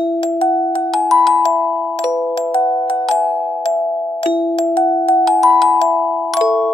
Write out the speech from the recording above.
(no speech)